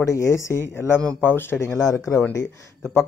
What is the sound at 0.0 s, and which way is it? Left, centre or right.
Speech, left.